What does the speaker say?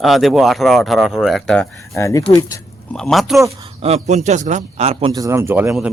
দেবো 18 18 18 একটা লিকুইড, মাত্র 50 গ্রাম, আর 50 গ্রাম জলের মধ্যে।